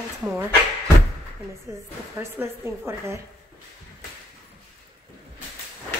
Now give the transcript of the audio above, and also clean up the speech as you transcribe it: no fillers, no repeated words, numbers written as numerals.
Baltimore, and this is the first listing for today.